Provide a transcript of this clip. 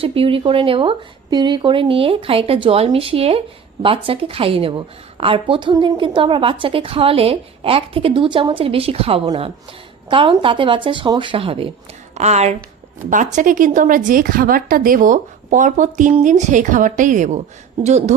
Puree করে নেব। Puree করে নিয়ে খানিকটা জল মিশিয়ে বাচ্চাকে খাইয়ে নেব। আর প্রথম দিন কিন্তু আমরা বাচ্চাকে খাওয়ালে 1 থেকে 2 চামচের বেশি খাওয়াবো না, কারণ তাতে বাচ্চার সমস্যা হবে। আর বাচ্চাকে কিন্তু আমরা যে খাবারটা দেব পরপর 3 দিন সেই খাবারটাই দেব।